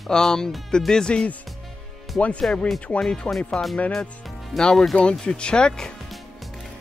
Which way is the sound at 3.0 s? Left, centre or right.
Centre.